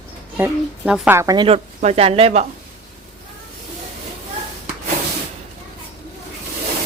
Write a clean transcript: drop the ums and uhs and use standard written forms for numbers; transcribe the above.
เราฝากไปในรถบ่จันเลยบ่